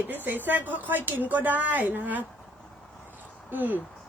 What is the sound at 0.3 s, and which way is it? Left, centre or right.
A woman's voice, right.